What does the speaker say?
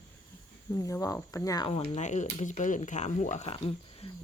มึงอย่าเว้าปัญญาอ่อนหลาย เอิ้น ไผสิไปเอิ้นข้ามฮั้วข้าม